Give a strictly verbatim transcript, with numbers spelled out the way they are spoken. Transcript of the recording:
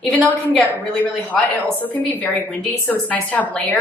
Even though it can get really, really hot, it also can be very windy, so it's nice to have layers.